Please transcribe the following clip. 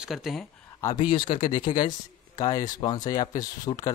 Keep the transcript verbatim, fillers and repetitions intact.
करते हैं। आप भी यूज़ करके देखें गाइस का रिस्पॉन्स है, आप पे सूट कर।